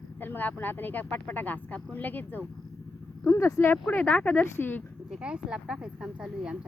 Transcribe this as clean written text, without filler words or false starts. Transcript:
चल मग आपण आता नाही का पटपटा घास कापून लगेच जाऊ. तुमचा स्लॅब कुठे दाखा दर्शिक. ते काय स्लॅब टाकायचं काम चालू आहे आमच्या.